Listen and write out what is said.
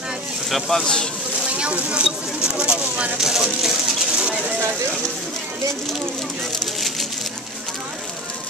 Rapazes.